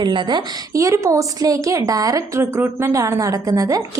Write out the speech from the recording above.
ഉള്ളത്. ഈ ഒരു പോസ്റ്റിലേക്ക് ഡയറക്റ്റ് റിക്രൂട്ട്മെന്റ് ആണ് നടക്കുന്നത്.